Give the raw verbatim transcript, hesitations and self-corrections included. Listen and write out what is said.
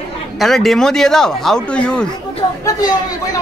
একটা ডেমো দিয়ে দাও, how to use.